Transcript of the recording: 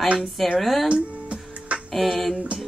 I'm Saeroun, and